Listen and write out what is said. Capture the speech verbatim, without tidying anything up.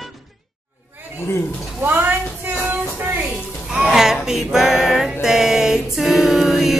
One, two, three. Happy birthday to you.